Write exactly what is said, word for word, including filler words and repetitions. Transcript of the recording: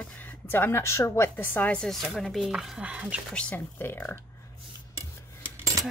So I'm not sure what the sizes are gonna be a hundred percent there.